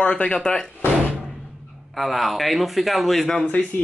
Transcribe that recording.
Porta aqui atrás. Olha lá, ó. Aí não fica a luz, não. Não sei se